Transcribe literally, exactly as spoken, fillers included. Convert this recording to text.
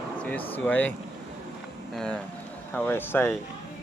สวยๆ เออเอาไว้ใส่